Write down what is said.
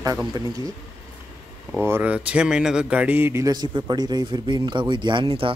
Tata company की। और 6 महीने तक गाड़ी डीलरशिप पे पड़ी रही, फिर भी इनका कोई ध्यान नहीं था।